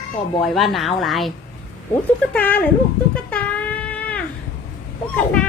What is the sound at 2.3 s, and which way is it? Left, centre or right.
Speech, centre.